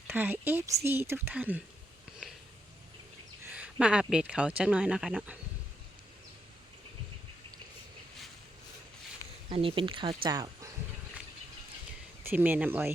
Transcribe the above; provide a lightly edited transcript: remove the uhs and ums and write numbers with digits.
ทาย FC ทุกท่าน มาอัปเดตเขาจักหน่อยนะคะเนาะ อันนี้เป็นข้าวเจ้า ที่แม่น้ำอ้อย